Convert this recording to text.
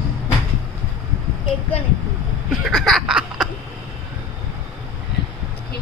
ఎక్కువనే.